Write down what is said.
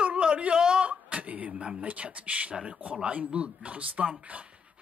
Ya. Memleket işleri kolay mı Gülistan?